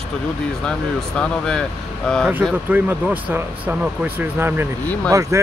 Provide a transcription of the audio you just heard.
Što ljudi iznajmljuju stanove. Kaže da tu ima dosta stanova koji su iznajmljeni. Ima. Baš